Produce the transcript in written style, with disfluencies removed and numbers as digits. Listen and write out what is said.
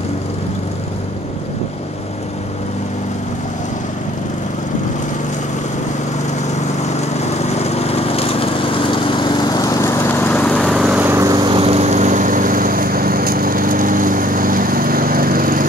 (no speech)